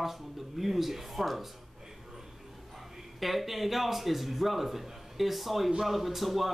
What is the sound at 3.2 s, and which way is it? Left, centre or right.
A man's voice, centre.